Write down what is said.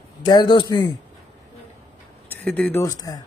जय दोस्त नहीं, तेरी दोस्त है।